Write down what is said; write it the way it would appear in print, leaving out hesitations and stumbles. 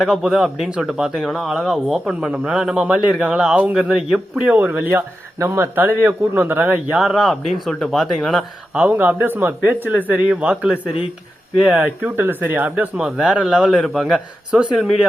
நடக்க போகுது அப்படின்னு சொல்லிட்டு பார்த்தீங்கன்னா, அழகாக ஓப்பன் பண்ணோம்னா நம்ம மல்லி இருக்காங்களா, அவங்க இருந்து எப்படியோ ஒரு வழியா நம்ம தலைவியை கூட்டின்னு வந்துடுறாங்க. யாரா அப்படின்னு சொல்லிட்டு பார்த்தீங்கன்னா, அவங்க அப்படியே சும்மா பேச்சில் சரி, வாக்குல சரி, கியூட்டில் சரி, அப்படியே சும்மா வேற லெவலில் இருப்பாங்க. Social media.